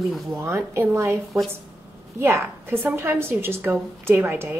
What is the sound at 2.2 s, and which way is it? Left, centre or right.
A woman's voice, right.